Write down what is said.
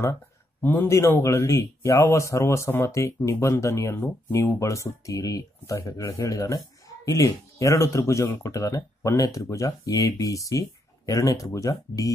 ಮುಂದಿನವುಗಳಲ್ಲಿ ಯಾವ ಸರ್ವಸಮತೆ ನಿಬಂಧನೆಯನ್ನು ನೀವು ಬಳಸುತ್ತೀರಿ ಅಂತ ಹೇಳಿದಾನೆ. ಇಲ್ಲಿ ಎರಡು ತ್ರಿಭುಜಗಳು ಕೊಟ್ಟಿದ್ದಾನೆ. ಒಂದನೇ ತ್ರಿಭುಜ ABC, ಎರಡನೇ ತ್ರಿಭುಜ.